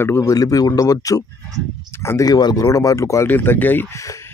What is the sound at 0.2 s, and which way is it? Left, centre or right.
Speech, left.